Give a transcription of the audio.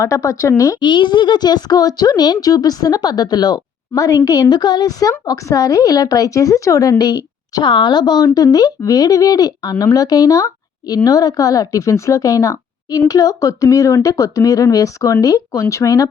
టమాటా పచ్చడిని ఈజీగా చేసుకోవచ్చు నేను చూపిస్తున్న పద్ధతిలో. మరి ఇంకా ఎందుకు ఆలస్యం, ఒకసారి ఇలా ట్రై చేసి చూడండి, చాలా బాగుంటుంది. వేడి వేడి అన్నంలోకైనా ఎన్నో రకాల టిఫిన్స్లోకైనా. ఇంట్లో కొత్తిమీర ఉంటే కొత్తిమీరను వేసుకోండి, కొంచెమైనా.